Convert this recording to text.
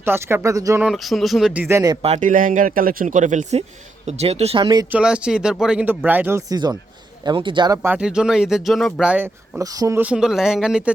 তো আজকে আপনাদের জন্য অনেক সুন্দর সুন্দর ডিজাইনে পার্টি লেহেঙ্গার কালেকশন করে ফেলছি। তো যেহেতু সামনে ঈদ চলে আসছে, ঈদের পরে কিন্তু ব্রাইডাল সিজন, এবং কি যারা পার্টির জন্য ঈদের জন্য অনেক সুন্দর সুন্দর লেহেঙ্গা নিতে।